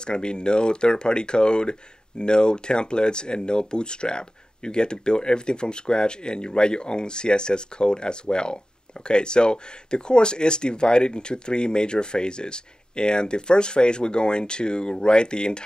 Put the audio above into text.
It's going to be no third-party code, no templates, and no Bootstrap. You get to build everything from scratch and you write your own CSS code as well. Okay, so the course is divided into three major phases. And the first phase, we're going to write the